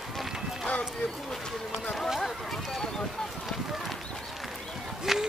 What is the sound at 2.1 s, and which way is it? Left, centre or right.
Run, centre.